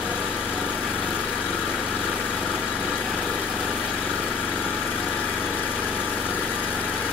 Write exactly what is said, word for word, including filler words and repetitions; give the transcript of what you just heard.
(no speech)